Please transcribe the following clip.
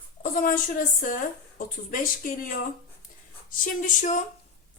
O zaman şurası 35 geliyor. Şimdi şu.